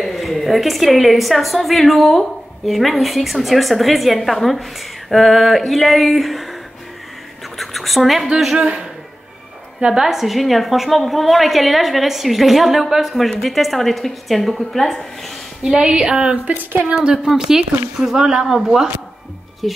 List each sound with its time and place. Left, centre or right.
0.0 s a woman's voice: centre
7.5 s a sound: centre
9.9 s a woman's voice: centre
15.7 s speech: centre
17.3 s a woman's voice: centre